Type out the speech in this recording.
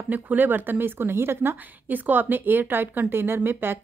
आपने खुले बर्तन में इसको नहीं रखना, इसको आपने air tight container में पैक।